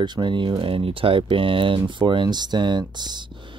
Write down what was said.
Search menu and you type in, for instance,